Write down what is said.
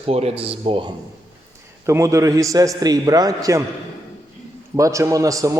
Поряд з Богом. Тому, дорогі сестри і браття, бачимо на самому